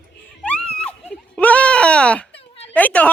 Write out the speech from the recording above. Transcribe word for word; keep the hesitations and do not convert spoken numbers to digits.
বাহ, এই তো।